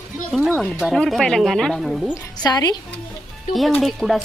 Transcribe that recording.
ಇನ್ನೂ ಒಂದು ಬರುತ್ತೆ. 100 ರೂಪಾಯಿ ಲಂಗಾನ? ಮುಂದೆ ಕೂಡ ನೋಡಿ. ಸಾರಿ. ಈ ಅಂಗಡಿ ಕೂಡ.